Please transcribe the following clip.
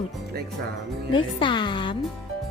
เลข3 เลข3